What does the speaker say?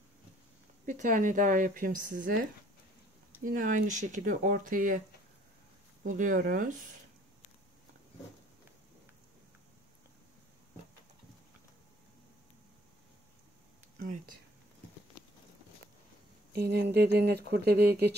Bir tane daha yapayım size. Yine aynı şekilde ortayı buluyoruz. Evet. İğnenin deliğini kurdeleyi